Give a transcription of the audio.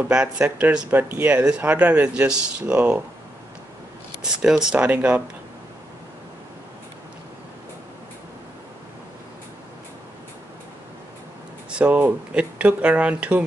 Bad sectors, but yeah, this hard drive is just slow. It's still starting up. So it took around 2